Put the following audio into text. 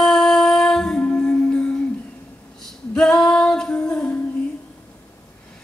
In the numbers, bound to love you.